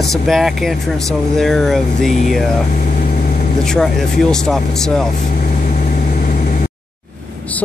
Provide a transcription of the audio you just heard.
That's the back entrance over there of the fuel stop itself. So.